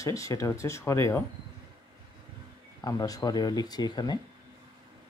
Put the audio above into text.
সেটা হচ্ছে স্বরেয়। আমরা স্বরেয় লিখছি এখানে।